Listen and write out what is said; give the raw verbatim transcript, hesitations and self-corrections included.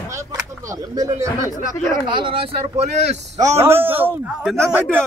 భయపడుతున్నారు. ఎమ్మెల్యేలు ఎమ్మెల్సీలు కాల రాశారు పోలీస్. కింద పెట్టు.